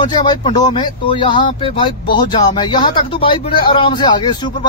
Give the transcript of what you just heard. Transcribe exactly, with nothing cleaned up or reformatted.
पहुंचे भाई पंडोह में, तो यहाँ पे भाई बहुत जाम है। यहाँ तक तो भाई बड़े आराम से आ गए, इससे ऊपर।